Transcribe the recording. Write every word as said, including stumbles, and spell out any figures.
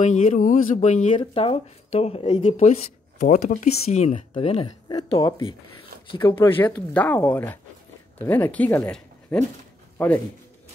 Banheiro, usa o banheiro e tal. Então, e depois volta pra piscina, tá vendo? É top. Fica o projeto da hora. Tá vendo aqui, galera? Tá vendo? Olha aí.